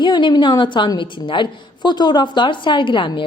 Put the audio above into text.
Önemini anlatan metinler, fotoğraflar sergilenmeye